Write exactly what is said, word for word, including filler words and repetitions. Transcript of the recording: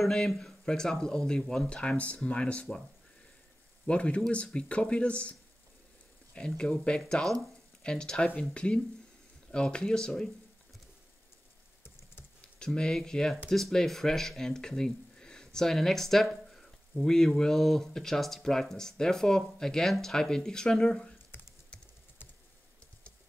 Name, for example, only one times minus one. What we do is we copy this and go back down and type in clean or clear, sorry, to make yeah display fresh and clean. So in the next step, we will adjust the brightness. Therefore, again, type in xrender.